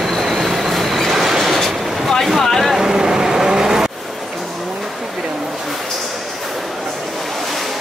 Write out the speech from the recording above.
É muito grande.